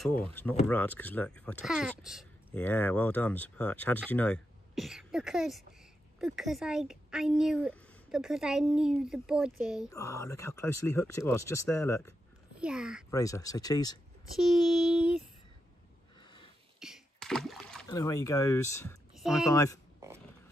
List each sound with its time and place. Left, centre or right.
0.0 s speech: centre
9.8 s speech: centre
12.5 s speech: centre
13.1 s speech: centre
14.3 s speech: centre
16.2 s a sound: centre
16.8 s a sound: centre
17.8 s speech: centre
19.1 s speech: centre
19.5 s speech: centre